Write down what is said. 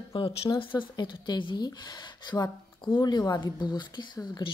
Започна с ето тези сладко лилави блузки с.